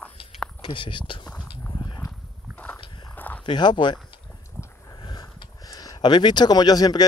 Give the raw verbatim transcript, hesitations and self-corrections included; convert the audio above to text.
¿Qué es esto? Fijaos, pues. ¿Habéis visto como yo siempre